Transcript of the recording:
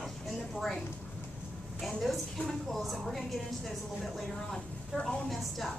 in the brain. And those chemicals, and we're going to get into those a little bit later on, they're all messed up.